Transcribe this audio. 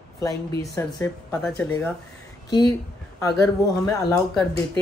Flying beast sir से पता चलेगा कि अगर वो हमें अलाउ कर देते।